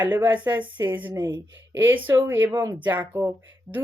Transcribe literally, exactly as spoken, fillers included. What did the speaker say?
ভালোবাসার শেষ নেই। এষৌ এবং যাকোব।